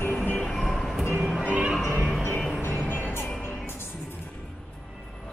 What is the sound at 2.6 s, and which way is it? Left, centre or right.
Music, left.